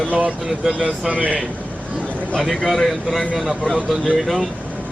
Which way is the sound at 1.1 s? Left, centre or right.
Right.